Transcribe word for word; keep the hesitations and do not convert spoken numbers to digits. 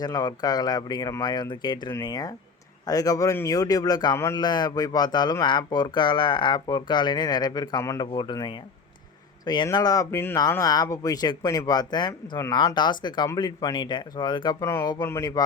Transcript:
Work ஆகலை அப்படிங்கிற மாதிரி வந்து கேட்டிருந்தீங்க. அதுக்கப்புறம் யூடியூப்பில் கமெண்டில் போய் பார்த்தாலும் ஆப் ஒர்க் ஆகலை, ஆப் ஒர்க் ஆகலைன்னே நிறைய பேர் கமெண்ட்டை போட்டிருந்தீங்க. ஸோ என்னடா அப்படின்னு நானும் ஆப்பை போய் செக் பண்ணி பார்த்தேன். ஸோ நான் டாஸ்க்கை கம்ப்ளீட் பண்ணிட்டேன். ஸோ அதுக்கப்புறம் ஓப்பன் பண்ணி பா.